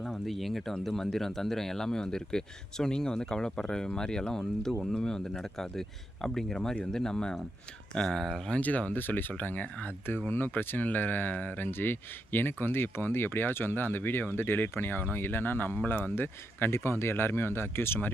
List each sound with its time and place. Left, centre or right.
0.0 s speech: centre
8.5 s speech: left
16.7 s speech: left